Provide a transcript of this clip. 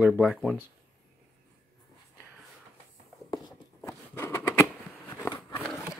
Black ones.